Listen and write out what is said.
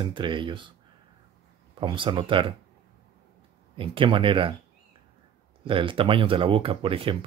Entre ellos. Vamos a notar en qué manera el tamaño de la boca, por ejemplo.